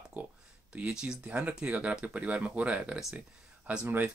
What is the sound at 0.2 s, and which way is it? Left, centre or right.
Speech, centre.